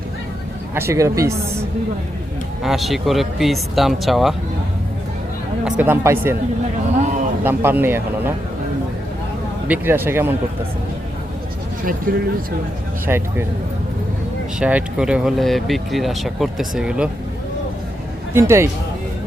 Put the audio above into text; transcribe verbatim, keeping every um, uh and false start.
আশি করে পিস, আশি করে পিস দাম চাওয়া। আজকে দাম পাইছেন? দাম পাননি এখনো না? বিক্রি আশা কেমন করতেছেন? ষাট করে, ষাট করে হলে বিক্রির আশা করতেছে এগুলো। তিনটাই।